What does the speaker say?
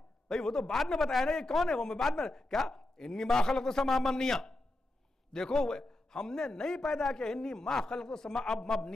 भाई वो तो बाद में बताया ना ये कौन है, वो मैं बाद में क्या, इन्नी मा खलक़तु समा मबनिया, देखो हमने नहीं पैदा किया, इन्नी मा खलक़तु समा।